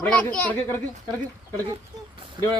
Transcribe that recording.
കിടക്ക് കിടക്ക് കിടക്ക് കിടക്ക്.